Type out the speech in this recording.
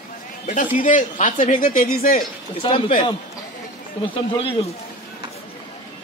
बेटा सीधे हाथ से फेंक दे तेजी से स्टंप पे। तुम स्टंप छोड़ के खेलो।